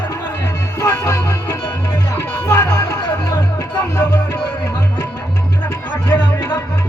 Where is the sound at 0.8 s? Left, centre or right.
Left.